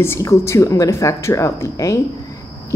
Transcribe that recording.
Is equal to, I'm going to factor out the a,